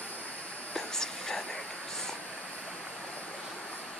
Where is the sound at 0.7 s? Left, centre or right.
Centre.